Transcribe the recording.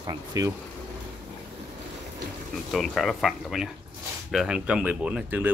Phẳng phiu, tôn khá là phẳng các bác nhé. Đời 2014 này tương đương.